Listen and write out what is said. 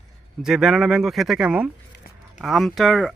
যে banana mango খেতে কেমন। আমটার।